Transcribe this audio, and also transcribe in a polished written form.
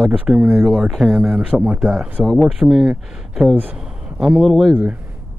Like a Screaming Eagle or a K&N or something like that. So it works for me because I'm a little lazy.